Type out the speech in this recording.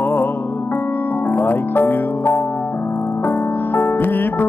Like you. Be.